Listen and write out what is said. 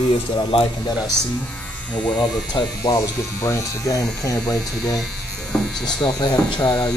Is that I like and that I see, and what other type of barbers get to bring to the game and can bring to the game. Some stuff they haven't tried out.